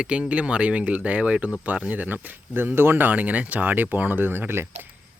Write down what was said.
ആർക്കെങ്കിലും അറിയുമെങ്കിൽ ദയവായിട്ടൊന്ന് പറഞ്ഞു തരണം, ഇതെന്തുകൊണ്ടാണ് ഇങ്ങനെ ചാടി പോണത് എന്ന്. കണ്ടില്ലേ?